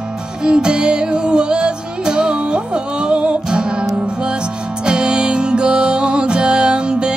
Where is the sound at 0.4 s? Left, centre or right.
Right.